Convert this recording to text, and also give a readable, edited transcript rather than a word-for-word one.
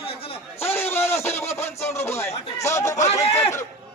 1250 रुपये, 55 रुपये, 60 रुपये, 75.